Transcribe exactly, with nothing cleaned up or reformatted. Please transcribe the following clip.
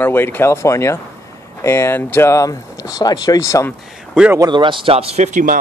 Our way to California, and um, so I'd show you some. We are at one of the rest stops, fifty miles.